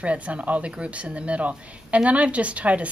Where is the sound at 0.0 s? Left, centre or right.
Right.